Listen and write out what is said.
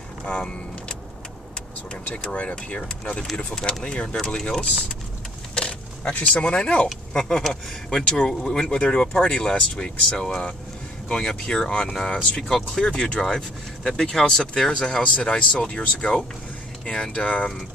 So we're going to take a ride up here. Another beautiful Bentley here in Beverly Hills. Actually, someone I know. Went with her to a party last week. So going up here on a street called Clearview Drive. That big house up there is a house that I sold years ago. And